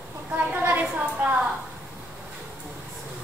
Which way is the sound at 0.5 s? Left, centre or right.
Right.